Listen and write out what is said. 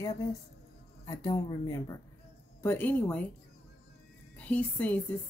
Evans? I don't remember. But anyway, he sings this.